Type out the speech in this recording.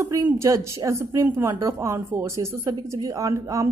Supreme Judge and Supreme Commander of Armed Forces. तो सभी के सभी आर्म।